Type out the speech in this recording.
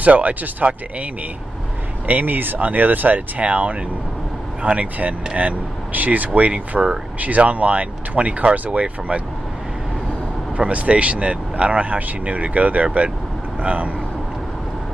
So I just talked to Amy. Amy's on the other side of town in Huntington, and she's online 20 cars away from a station that I don't know how she knew to go there, but.